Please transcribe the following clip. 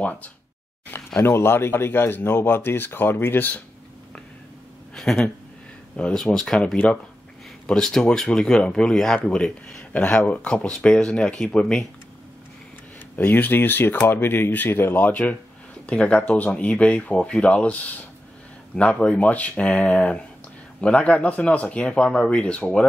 Want. I know a lot of you guys know about these card readers. This one's kind of beat up, but it still works really good. I'm really happy with it. And I have a couple of spares in there I keep with me. Usually you see a card reader, you see they're larger. I think I got those on eBay for a few dollars. Not very much. And when I got nothing else, I can't find my readers for whatever.